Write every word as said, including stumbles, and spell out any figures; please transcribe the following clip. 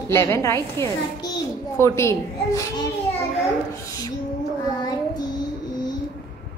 Eleven right here. Thirteen. Fourteen. F O U R T E.